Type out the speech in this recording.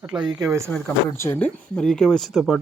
అట్లా ఈకేవైసీ అనేది కంప్లీట్ చేయండి. మరి ఈకేవైసీతో పాటు.